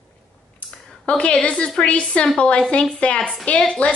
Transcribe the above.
Okay, this is pretty simple. I think that's it.